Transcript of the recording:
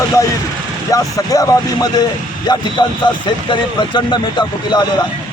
जाईल. या सगळ्या बाबीमध्ये या ठिकाणचा शेतकरी प्रचंड मेटाकुटीला आलेला आहे.